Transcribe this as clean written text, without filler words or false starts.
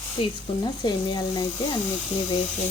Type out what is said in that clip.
తీసుకున్న సేమియాలను అయితే అన్నిటినీ వేసేసి.